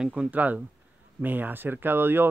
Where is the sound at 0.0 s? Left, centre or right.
Centre.